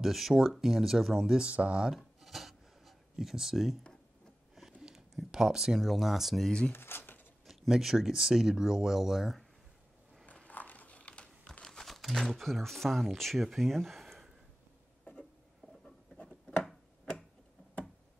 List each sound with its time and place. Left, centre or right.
0.0 s speech: centre
1.4 s speech: right
2.0 s filing: centre
4.8 s a sound: centre
5.8 s speech: centre
6.7 s a sound: left
7.4 s speech: centre
10.4 s a sound: left
11.6 s speech: centre